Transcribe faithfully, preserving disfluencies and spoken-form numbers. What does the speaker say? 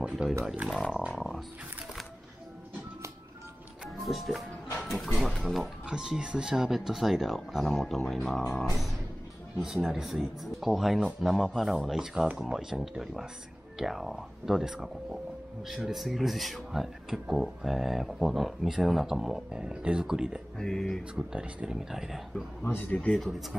いろいろあります。そして僕はこのカシスシャーベットサイダーを頼もうと思います。西成スイーツ。後輩の生ファラオの石川くんも一緒に来ております。ギャオ。どうですか、ここ。おしゃれすぎるでしょ。はい。結構、えー、ここの店の中も、えー、手作りで作ったりしてるみたいで。マジでデートで使